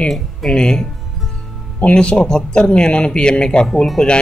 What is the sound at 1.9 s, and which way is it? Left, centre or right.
A man's voice, left.